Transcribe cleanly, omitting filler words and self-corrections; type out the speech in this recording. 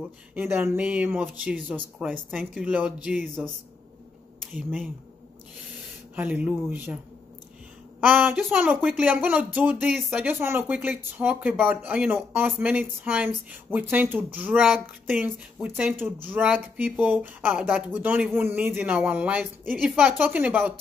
In the name of Jesus Christ. Thank you, Lord Jesus. Amen. Hallelujah. I just want to quickly, I'm going to do this. I just want to quickly talk about, us many times we tend to drag things. We tend to drag people that we don't even need in our lives. If I'm talking about